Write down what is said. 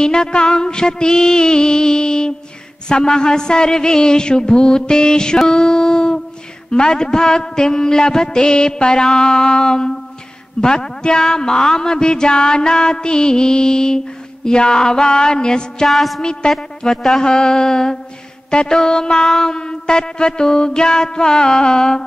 न काङ्क्षति। समः सर्वेषु भूतेषु मद्भक्तिं लभते पराम्। भक्त्या मामभिजानाति यावान्यश्चास्मि तत्त्वतः। ततो मां तत्त्वतो ज्ञात्वा।